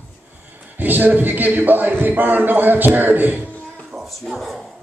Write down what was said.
He said, if you give your body to be burned, don't have charity.